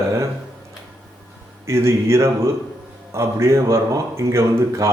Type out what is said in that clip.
இது இரவு அப்படியே வர்றோம். இங்கே வந்து.